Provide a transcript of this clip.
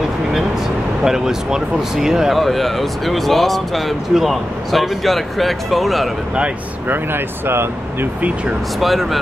3 minutes, but it was wonderful to see you. Oh yeah, it was an awesome time. Too long. So I even got a cracked phone out of it. Nice, very nice new feature. Spider-Man.